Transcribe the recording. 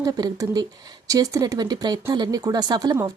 పెరుగుతుంది. చేస్తున్నటువంటి ప్రయత్నాలన్నీ కూడా సఫలమవుతాయి.